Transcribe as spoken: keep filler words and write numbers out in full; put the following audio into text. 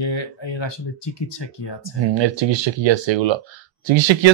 এর আসলে চিকিৎসা কি আছে? এর চিকিৎসা কি আছে? এগুলো চিকিৎসা কি?